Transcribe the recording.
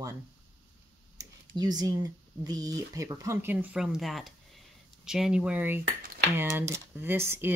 One using the paper pumpkin from that January, and this